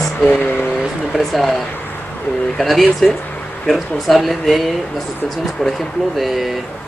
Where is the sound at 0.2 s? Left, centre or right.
Left.